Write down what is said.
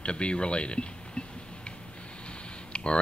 To be related. All right.